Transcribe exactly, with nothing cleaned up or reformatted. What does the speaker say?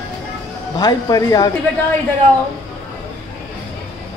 भाई परी आ बेटा इधर आओ।